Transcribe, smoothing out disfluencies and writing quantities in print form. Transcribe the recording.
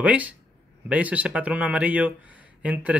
¿Veis? ¿Veis ese patrón amarillo entre